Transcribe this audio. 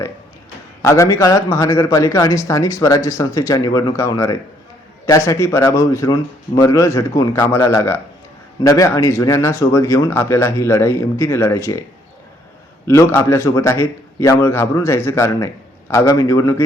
आगामी काळात महानगरपालिका आणि स्थानिक स्वराज्य संस्थेच्या निवडणुका होणार आहेत. त्यासाठी पराभव विसरून मरगळ झटकून कामाला लागा. नव्या आणि जुन्यांना सोबत घेऊन आपल्याला ही लढाई हिमतीने लढायची आहे. लोक आपल्यासोबत आहेत, यामुळे घाबरून जायचं कारण नाही. आगामी निवडणुकीत.